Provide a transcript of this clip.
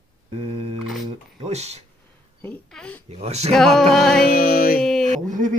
よし。はい。よし、かわいい。親指。